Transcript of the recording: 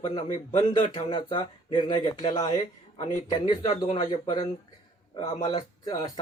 पण आम्ही बंद ठेवण्याचा निर्णय घेतलेला आहे आणि त्यांनीसुद्धा 2 वाजेपर्यंत आम्हाला.